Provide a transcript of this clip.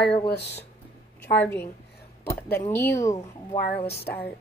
Wireless charging, but the new wireless